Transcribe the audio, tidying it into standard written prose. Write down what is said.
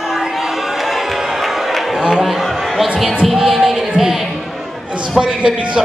All right. Once again, TVA making a tag. Spidey could be some.